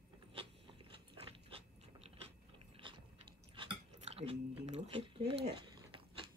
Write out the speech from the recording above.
エリンギ乗せて。